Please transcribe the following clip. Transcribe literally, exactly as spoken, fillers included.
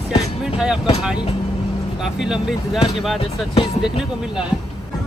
Excitement है आपका भाई, काफ़ी लंबे इंतज़ार के बाद ऐसा चीज़ देखने को मिल रहा है।